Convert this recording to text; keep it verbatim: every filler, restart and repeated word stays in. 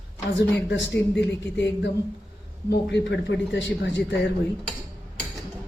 अजून एकदा स्टीम दिली की ते एकदम मोकळी फडफडीत अशी भाजी तयार होईल.